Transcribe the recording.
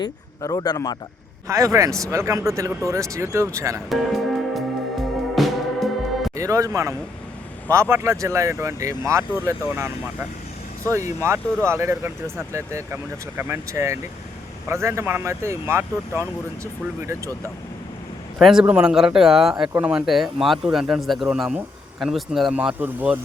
Road అనమాట. Hi friends, welcome to Telugu tourist YouTube channel. ఈరోజు మనము బాపట్ల జిల్లా అయినటువంటి మార్టూరులో అయితే ఉన్నాం అనమాట. సో ఈ మార్టూరు ఆల్రెడీ ఎవరికైనా తెలిసినట్లయితే కమెంట్ సెక్షన్లో కమెంట్ చేయండి. ప్రజెంట్ మనమైతే ఈ మార్టూరు టౌన్ గురించి ఫుల్ వీడియో చూద్దాం. ఫ్రెండ్స్, ఇప్పుడు మనం కరెక్ట్గా ఎక్కడ ఉన్నామంటే మార్టూరు ఎంట్రన్స్ దగ్గర ఉన్నాము. కనిపిస్తుంది కదా మార్టూరు బోర్డు.